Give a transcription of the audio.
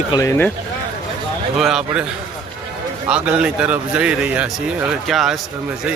નીકળીને હવે આપણે આગળની તરફ જઈ રહ્યા છીએ. હવે ક્યાં આશ્રમે જઈ.